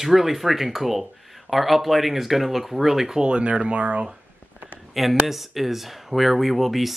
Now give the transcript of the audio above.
It's really freaking cool. Our uplighting is gonna look really cool in there tomorrow. And this is where we will be